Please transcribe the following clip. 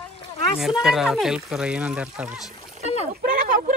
ನೇರ್ಪೆರ ತೆಲ್ಪೆರ ಏನಂದ ಅರ್ಥ ಆಪುಜಿ.